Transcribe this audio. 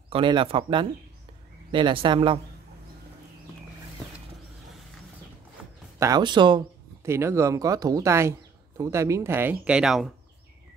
Còn đây là phọc đánh, đây là sam lông. Tảo xô thì nó gồm có thủ tay biến thể, kệ đầu.